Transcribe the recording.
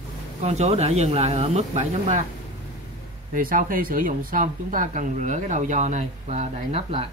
Con số đã dừng lại ở mức 7.3. Thì sau khi sử dụng xong, chúng ta cần rửa cái đầu dò này và đậy nắp lại.